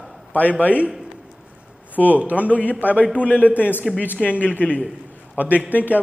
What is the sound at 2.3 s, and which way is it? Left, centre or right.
Speech, right.